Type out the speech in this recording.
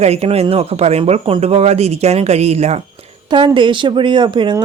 കഴിക്കണമെന്നും ഒക്കെ പറയുമ്പോൾ കൊണ്ടുപോകാതെ ഇരിക്കാനും കഴിയില്ല. താൻ ദേഷ്യപ്പെടുകയോ പിണങ്ങുകയോ.